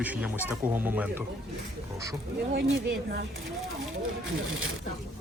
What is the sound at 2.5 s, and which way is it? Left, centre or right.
Speech, right.